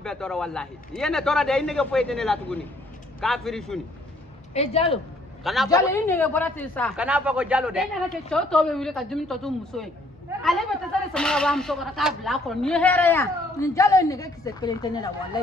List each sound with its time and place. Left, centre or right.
0.0 s speech: centre
4.6 s a man's voice: centre
5.4 s speech: centre